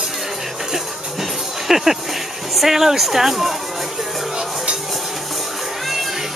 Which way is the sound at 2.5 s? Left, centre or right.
Centre.